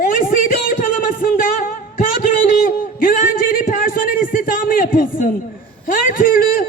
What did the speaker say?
OECD ortalamasında kadrolu, güvenceli personel istihdamı yapılsın. Her türlü